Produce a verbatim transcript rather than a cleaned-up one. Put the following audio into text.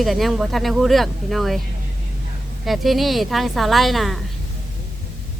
กันยังบ่ทันได้ฮู้เรื่องพี่น้องเอ้ย แต่ที่นี่ทางสาวไล่น่ะ